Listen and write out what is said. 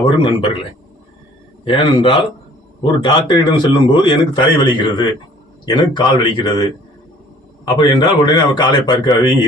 வரும் நண்பர்களே. ஏனென்றால் ஒரு டாக்டரிடம் செல்லும் போது எனக்கு தலை வலிக்கிறது, எனக்கு கால் வலிக்கிறது அப்படி என்றால் உடனே அவர் காலை பார்க்க வீங்கி.